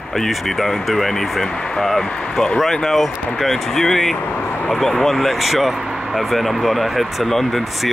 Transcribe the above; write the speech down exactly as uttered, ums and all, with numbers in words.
I usually don't do anything. Um, but right now I'm going to uni. I've got one lecture and then I'm gonna head to London to see